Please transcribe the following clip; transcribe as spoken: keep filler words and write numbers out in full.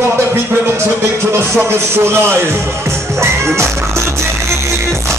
The people don't take to the struggle so life.